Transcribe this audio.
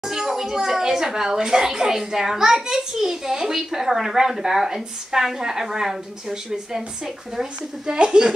See what we did to Isabel when she came down. What did she do? We put her on a roundabout and span her around until she was then sick for the rest of the day.